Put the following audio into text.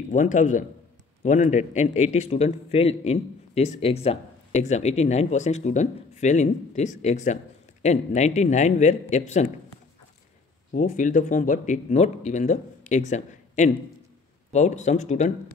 1180 students failed in this exam. 89% student failed in this exam and 99 were absent who filled the form but did not given the exam. And about some student.